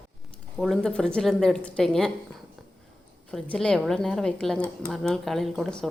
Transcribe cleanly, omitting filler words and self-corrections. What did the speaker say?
உளுந்து ஃப்ரிட்ஜிலேருந்து எடுத்துட்டேங்க. ஃப்ரிட்ஜில் எவ்வளோ நேரம் வைக்கலங்க, மறுநாள் காலையில் கூட.